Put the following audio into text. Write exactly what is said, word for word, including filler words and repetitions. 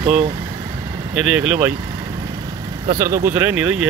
तो ये देख लो भाई, कसर तो कुछ रह नहीं रही है।